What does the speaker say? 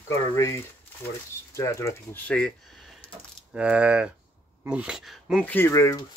Got to read what it's, I don't know if you can see it. Monkey Roo.